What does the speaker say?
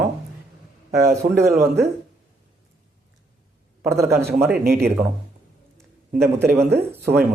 சுண்டு விரல் வந்து படத்தில் காமிச்சிருக்க மாதிரி நீட்டி இருக்கணும். இந்த முத்திரை வந்து சுமை.